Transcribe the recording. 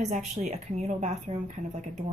Is actually a communal bathroom, kind of like a dorm.